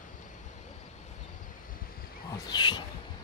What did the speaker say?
Odlično.